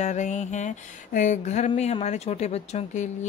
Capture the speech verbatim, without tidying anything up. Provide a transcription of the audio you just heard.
रहे हैं घर में हमारे छोटे बच्चों के लिए।